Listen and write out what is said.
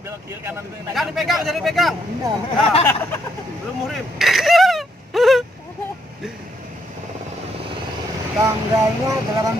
Belok kiri kanan itu. Jangan dipegang, jangan dipegang. Belum muhrim. Tanggalnya 18.